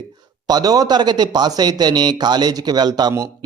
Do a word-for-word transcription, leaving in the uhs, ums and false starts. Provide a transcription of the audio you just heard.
పదో తరగతి పాస్ అయితేనే కాలేజీకి వెళ్తాము.